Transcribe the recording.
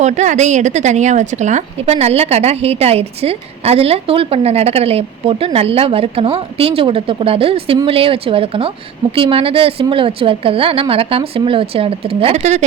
போட்டு அதையும் எடுத்து தனியாக வச்சுக்கலாம். இப்போ நல்லா கடை ஹீட் ஆயிடுச்சு. அதில் தூள் பண்ண நடக்கடலையை போட்டு நல்லா வறுக்கணும். தீஞ்சு விடக்கூடாது, சிம்மிலே வச்சு வறுக்கணும். முக்கியமானது சிம்மில் வச்சு வறுக்கிறது தான். ஆனால் மறக்காமல் சிம்மில் வச்சு எடுத்துருங்க. அடுத்தது.